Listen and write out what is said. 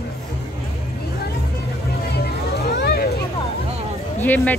ये।